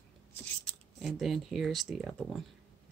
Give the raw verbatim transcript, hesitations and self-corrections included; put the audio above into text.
And then here's the other one.